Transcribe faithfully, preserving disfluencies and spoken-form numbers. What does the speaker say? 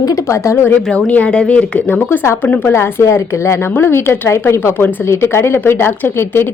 எங்கிட்டு பார்த்தாலும் ஒரே ப்ரௌனி ஆடாவே இருக்குது. நமக்கும் சாப்பிடணும் போல ஆசையாக இருக்குல்ல, நம்மளும் வீட்டில் ட்ரை பண்ணி பார்ப்போம்னு சொல்லிட்டு கடையில் போய் டார்க் சாக்லேட் தேடி.